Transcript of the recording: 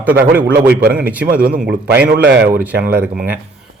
மற்ற தகவலை உள்ளே போய் பாருங்கள். நிச்சயமாக அது வந்து உங்களுக்கு பயனுள்ள ஒரு சேனலாக இருக்குமுங்க.